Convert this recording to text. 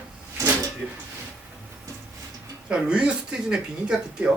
자, 루이 우스티즌의 빙의가 뛸게요.